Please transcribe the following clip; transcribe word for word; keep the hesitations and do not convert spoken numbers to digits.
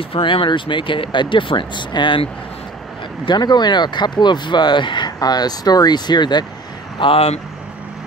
Parameters make a, a difference. And I'm gonna go into a couple of uh, uh, stories here that um,